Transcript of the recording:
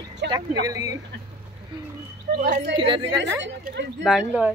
Technically किधर निकलना है? बैंगलोर।